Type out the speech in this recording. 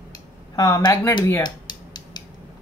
हाँ, मैग्नेट भी है।